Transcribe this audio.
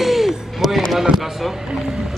མོ་ཡིས་ང་ལ་དགའ་སོང་།